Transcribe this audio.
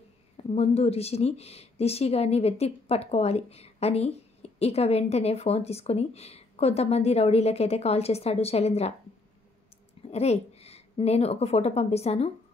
ముందు రిషి గారిని వెత్తి పట్టుకోవాలి అని ఇక వెంటనే ఫోన్ తీసుకుని కొంతమంది రౌడీలకైతే కాల్ చేస్తాడు శైలేంద్ర. రే, నేను ఒక ఫోటో పంపిస్తాను.